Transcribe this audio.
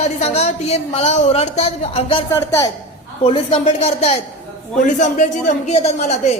आधी सांगा. ती मला ओरडतायत, अंगावर चढतायत, पोलीस कंप्लेंट करतायत, पोलीस कंप्लेंटची धमकी देतात मला ते.